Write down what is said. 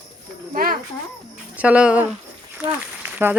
চলো।